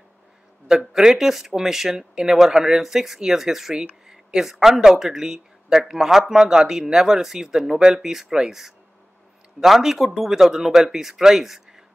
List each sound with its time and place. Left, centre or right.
0.7 s speech: centre